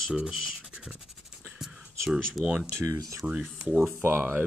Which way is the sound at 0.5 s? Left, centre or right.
Centre.